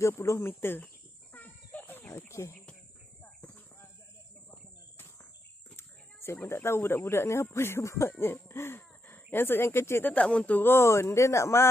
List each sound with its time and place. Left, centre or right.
0.0 s speech: left
1.3 s a sound: left
5.8 s speech: left
10.0 s speech: centre
10.6 s speech: left